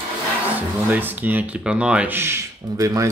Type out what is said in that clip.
Segunda skin aqui pra nós. Vamos ver mais.